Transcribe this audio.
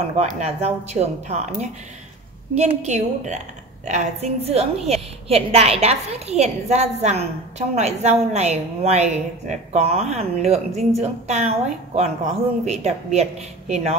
Còn gọi là rau trường thọ nhé. Nghiên cứu dinh dưỡng hiện đại đã phát hiện ra rằng trong loại rau này ngoài có hàm lượng dinh dưỡng cao ấy, còn có hương vị đặc biệt thì nó.